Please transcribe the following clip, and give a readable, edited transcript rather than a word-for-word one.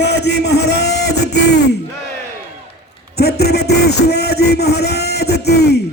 शिवाजी महाराज की, छत्रपती शिवाजी महाराज की.